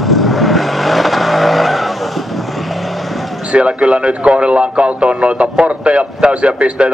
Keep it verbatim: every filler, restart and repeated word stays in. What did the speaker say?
Siellä kyllä nyt kohdellaan kaltoin noita portteja, täysiä pisteitä.